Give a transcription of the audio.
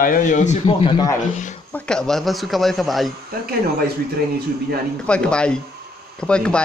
Io non si può cagare. Ma va su cavalli cavalli. Perché non vai sui treni, sui binari? Cavalli cavalli. Cavalli cavalli.